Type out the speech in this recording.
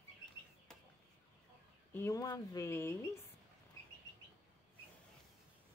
E uma vez.